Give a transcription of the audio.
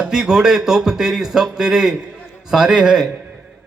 हाथी घोड़े तोप तेरी सब तेरे सारे है.